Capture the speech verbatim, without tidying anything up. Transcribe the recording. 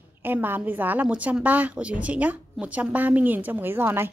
Em bán với giá là một trăm ba mươi cô chú anh chị nhá, một trăm ba mươi nghìn cho một cái giò này.